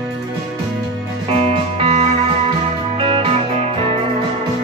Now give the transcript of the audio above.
(no speech)